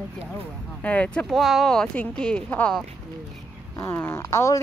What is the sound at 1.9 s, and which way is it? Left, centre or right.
Speech, centre.